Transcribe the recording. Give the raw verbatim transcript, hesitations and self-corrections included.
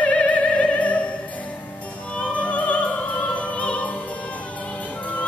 (no speech)